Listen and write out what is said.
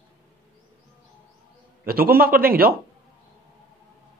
वे तुमको माफ कर देंगे, जाओ।